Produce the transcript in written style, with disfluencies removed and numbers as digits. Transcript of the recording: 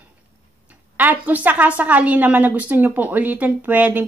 At kung sakasakali naman na gusto nyo pong ulitin, pwedeng